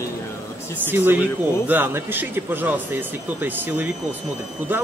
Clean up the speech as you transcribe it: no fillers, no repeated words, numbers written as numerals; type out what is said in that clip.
Российских силовиков. Да, напишите, пожалуйста, если кто-то из силовиков смотрит, куда